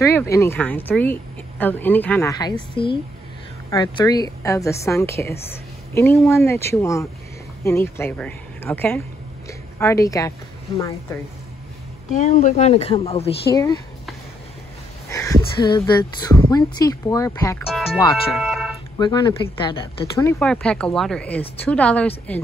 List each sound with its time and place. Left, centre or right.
0.3 s a woman's voice: centre
12.1 s a woman's voice: left
15.0 s a woman's voice: centre
18.3 s a sound: centre
18.9 s a woman's voice: centre
20.3 s speech: centre